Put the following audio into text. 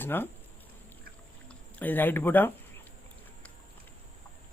ఇది నైట్ పూట.